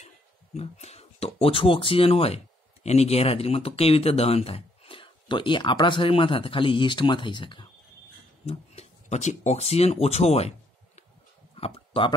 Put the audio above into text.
તો ઓછું ઓક્સિજન હોય એની ગેરહાજરીમાં તો કેવી રીતે દહન થાય? તો એ આપણા શરીરમાં થાય, ખાલી યીસ્ટમાં થઈ શકે. પછી ઓક્સિજન ઓછો હોય તો આપણા